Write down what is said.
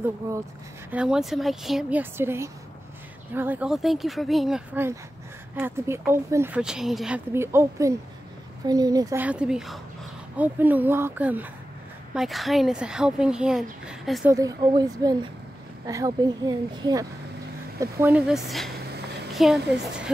The world. And I went to my camp yesterday. They were like, oh, thank you for being a friend. I have to be open for change. I have to be open for newness. I have to be open to welcome my kindness and helping hand as though they've always been a helping hand camp. The point of this camp is to